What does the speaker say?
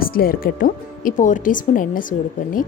இருக்கட்டும். இப்போ 1 டீஸ்பூன் எண்ணெய் சூடு பண்ணி